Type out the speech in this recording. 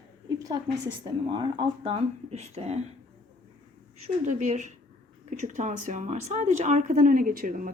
İp takma sistemi var. Alttan üste. Şurada bir küçük tansiyon var. Sadece arkadan öne geçirdim.